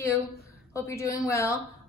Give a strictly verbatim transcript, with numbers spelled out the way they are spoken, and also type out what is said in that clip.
You. Hope you're doing well.